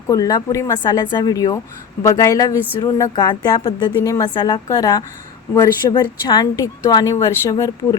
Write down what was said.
कोल्हापुरी मसाल्याचा व्हिडिओ बघायला विसरू नका. त्या पद्धतीने मसाला करा, वर्षभर छान टिकतो आणि वर्षभर.